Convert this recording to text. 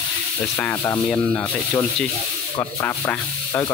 ដោយសារតែមានអតិថិជនជិះគាត់ប្រើប្រាស់ទៅ។